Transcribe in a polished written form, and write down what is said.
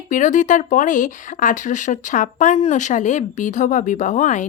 বিরোধিতার পরে 1856 সালে বিধবা বিবাহ আইন।